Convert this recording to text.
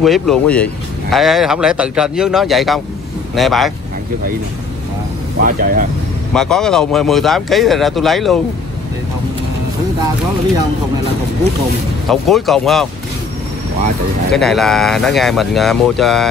VIP luôn quý vị. Ê, không lẽ từ trên dưới nó vậy không? Nè bạn. Hàng siêu thị nè. Quá trời ha. Mà có cái thùng 18 kg thì ra tôi lấy luôn. Thì thùng thứ ta có là biết không? Thùng này là thùng cuối cùng. Thùng cuối cùng không? Quá trời. Cái này là nó ngay mình mua cho.